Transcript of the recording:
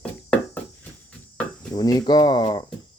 วันนี้ก็